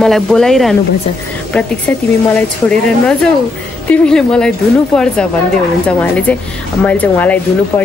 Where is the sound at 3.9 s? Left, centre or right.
Centre.